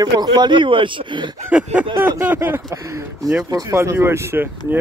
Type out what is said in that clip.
Pochwaliłeś. Nie pochwaliłeś się. Nie.